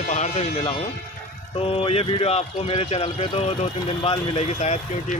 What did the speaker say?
पहाड़ से भी मिला हूँ। तो ये वीडियो आपको मेरे चैनल पे तो 2-3 दिन बाद मिलेगी शायद, क्योंकि।